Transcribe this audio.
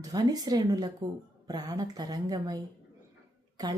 ధ్వని శ్రేణులకు ప్రాణ తరంగమై.